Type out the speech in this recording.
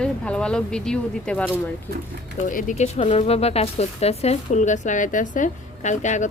ভালো ভালো ভিডিও দিতে পারুম আর কি। তো এদিকে সোনার বাবা কাজ করতেছে, ফুল গাছ লাগাইতেছে। কালকে।